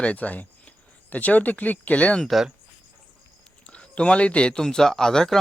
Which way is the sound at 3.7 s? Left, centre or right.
Centre.